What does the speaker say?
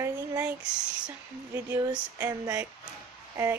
Likes videos and like I like.